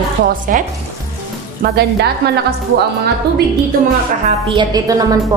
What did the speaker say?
Faucet. Maganda at malakas po ang mga tubig dito mga kahappy. At ito naman po